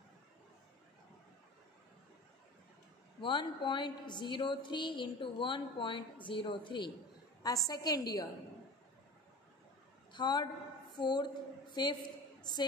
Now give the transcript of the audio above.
1.03 into 1.03. આ second year, third, fourth, fifth, six.